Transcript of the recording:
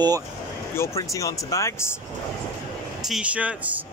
You're printing onto bags, t-shirts,